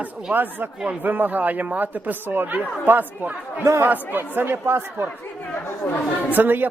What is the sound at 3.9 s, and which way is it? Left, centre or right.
A man's voice, right.